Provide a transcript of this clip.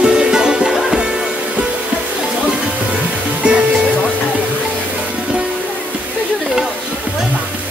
这就是有。